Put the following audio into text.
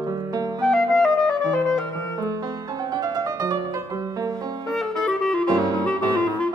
(no speech)